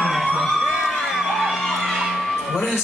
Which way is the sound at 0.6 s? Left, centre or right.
Centre.